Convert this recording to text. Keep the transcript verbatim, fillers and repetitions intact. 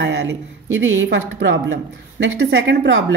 రాయాలి. ఇది first problem. Next second problem.